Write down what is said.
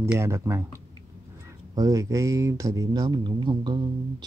Gia đợt này, bởi vì cái thời điểm đó mình cũng không có.